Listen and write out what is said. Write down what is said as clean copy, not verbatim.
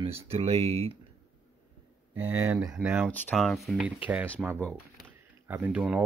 Is delayed, and now it's time for me to cast my vote. I've been doing all